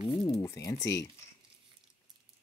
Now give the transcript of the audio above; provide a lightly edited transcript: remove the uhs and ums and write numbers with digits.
Ooh, fancy.